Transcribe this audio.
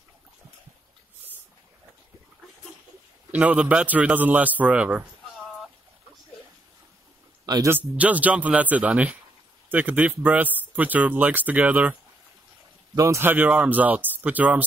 You know, the battery doesn't last forever. I just jump and that's it, honey. Take a deep breath, put your legs together. Don't have your arms out. Put your arms